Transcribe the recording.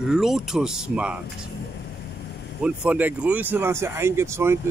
Lotusmarkt. Und von der Größe, was hier eingezäunt